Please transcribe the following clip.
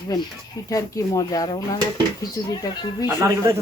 পিঠার কি মজা, আর ওনার হাতের খিচুড়িটা খুবই।